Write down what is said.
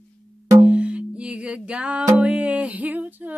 一个高夜。